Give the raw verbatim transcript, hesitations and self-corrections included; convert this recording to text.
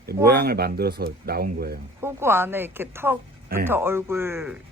모양을 만들어서 나온 거예요. 호구 안에 이렇게 턱부터 네. 얼굴.